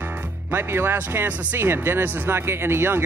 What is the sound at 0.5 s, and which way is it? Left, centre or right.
Speech, right.